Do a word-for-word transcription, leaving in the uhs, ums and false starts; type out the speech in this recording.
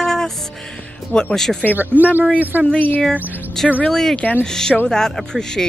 What was your favorite memory from the year? To really, again, show that appreciation.